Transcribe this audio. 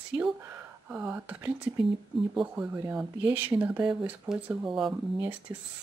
Сил, то, в принципе, неплохой вариант. Я еще иногда его использовала вместе с